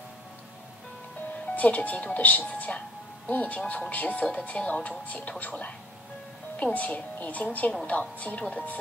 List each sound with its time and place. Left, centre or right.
1.4 s speech: left